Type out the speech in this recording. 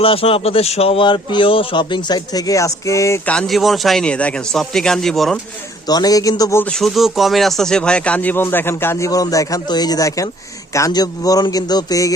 আসলাম আপনাদের সবার প্রিয় শপিং সাইট থেকে আজকে কাঞ্জিভরম শাড়ি নিয়ে। দেখেন সফটি কাঞ্জিভরম। তো অনেকে কিন্তু বলতে শুধু কমেন্ট আসতেছে, ভাই কাঞ্জিভরম দেখান, কাঞ্জিভরম দেখান। তো এই যে দেখেন কাঞ্জিভরম কিন্তু পেয়ে।